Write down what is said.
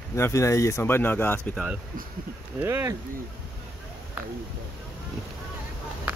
You feel like somebody not go hospital. Yeah.